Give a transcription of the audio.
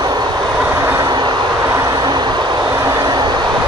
(no speech)